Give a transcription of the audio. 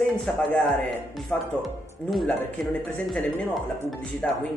Senza pagare di fatto nulla, perché non è presente nemmeno la pubblicità, quindi.